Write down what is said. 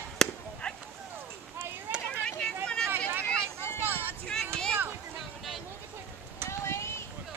All right, you're right behind me. Right behind me. Let's go. Let's go. A little quicker now. A little bit quicker.